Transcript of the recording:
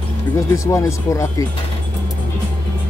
Because this one is for Aki.